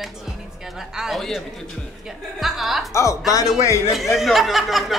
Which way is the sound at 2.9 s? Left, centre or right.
Left.